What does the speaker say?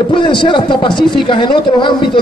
Pueden ser hasta pacíficas en otros ámbitos.